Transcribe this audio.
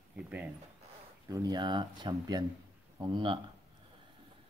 Hih pen tuni a champion hong ngah.